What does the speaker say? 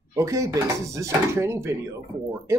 Okay, bases, this is our training video for